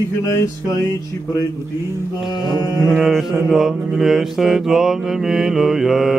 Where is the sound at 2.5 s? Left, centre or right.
Left.